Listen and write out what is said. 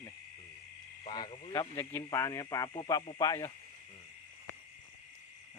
ปลาก็ ครับอยากกินปลาเนี่ยปลาปุ๊ปะปุ๊ปะอยู่